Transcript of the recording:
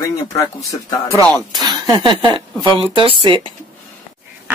Venha para consertar. Pronto. Vamos torcer.